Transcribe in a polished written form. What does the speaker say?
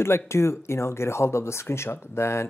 You'd like to, get a hold of the screenshot, then